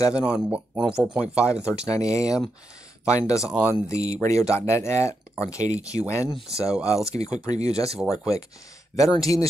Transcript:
On 104.5 and 1390 AM. Find us on the radio.net app on KDQN. So let's give you a quick preview of Jessieville right quick. Veteran team this